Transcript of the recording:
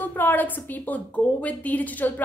products, so people go with the digital